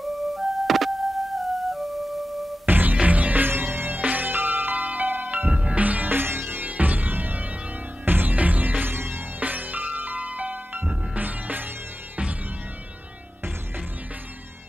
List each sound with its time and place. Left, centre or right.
0.0 s music: centre
2.6 s music: right
3.4 s music: right
5.5 s music: right
9.4 s music: right